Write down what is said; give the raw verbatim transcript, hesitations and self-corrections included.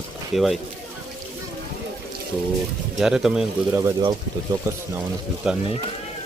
કહેવાય. તો જ્યારે તમે ગોધરા બાજુ આવો તો ચોક્કસ નાહવાનું ભૂલતા નહીં.